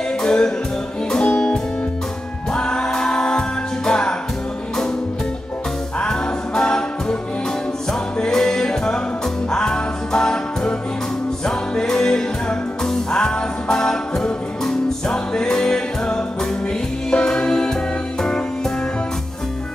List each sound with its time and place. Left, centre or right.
0.2 s music: centre
5.9 s music: centre
8.2 s music: centre